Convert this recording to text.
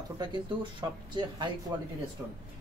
পাথরটা কিন্তু সবচেয়ে হাই কোয়ালিটির স্টোন।